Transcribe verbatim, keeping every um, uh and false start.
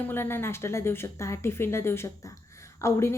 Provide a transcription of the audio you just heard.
मुलांना नाश्त्याला देऊ शकता, टिफिनला देऊ शकता, आवडीने.